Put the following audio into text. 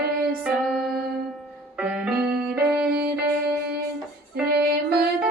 सा प नि रे रे रे म.